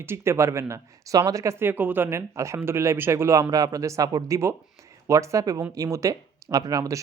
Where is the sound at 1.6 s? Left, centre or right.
Right.